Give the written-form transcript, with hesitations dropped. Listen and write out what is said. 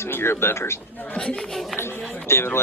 You're a bad person. David.